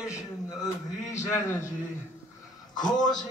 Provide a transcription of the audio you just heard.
Of heat energy causing.